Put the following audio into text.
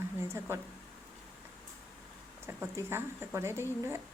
ไหนสะกด สะกดสิคะสะกดได้ได้ยินด้วย